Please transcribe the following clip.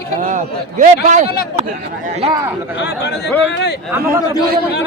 না।